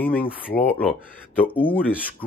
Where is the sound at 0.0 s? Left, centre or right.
Centre.